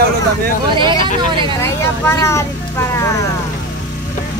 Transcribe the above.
Orégano, orégano. Para.